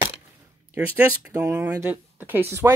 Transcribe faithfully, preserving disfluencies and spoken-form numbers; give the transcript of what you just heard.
Here's disc. Don't know why the, the case is white.